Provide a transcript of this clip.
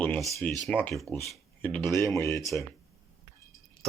На свій смак і вкус. І додаємо яйце.